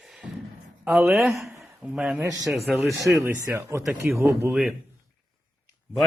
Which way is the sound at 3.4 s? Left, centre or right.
Right.